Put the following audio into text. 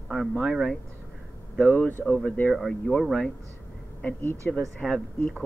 are my rights, those over there are your rights, and each of us have equal